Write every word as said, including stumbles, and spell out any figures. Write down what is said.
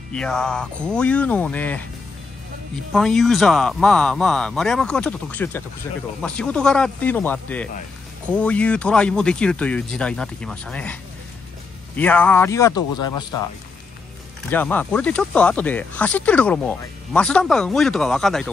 いやー、こういうのをね、一般ユーザー、まあまあ、丸山君はちょっと特殊っちゃ特殊だけど、まあ仕事柄っていうのもあって、はい、こういうトライもできるという時代になってきましたね。いやー、ありがとうございました。じゃあまあこれでちょっと後で走ってるところも、マスダンパーが動いてるとかわかんないと。